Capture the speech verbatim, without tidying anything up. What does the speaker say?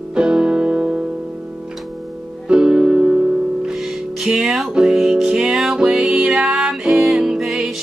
Can't wait, can't wait, I'm impatient.